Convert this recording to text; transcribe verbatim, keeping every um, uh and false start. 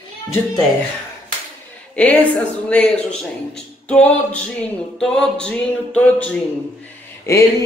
De terra. Esse azulejo, gente, todinho, todinho, todinho. Ele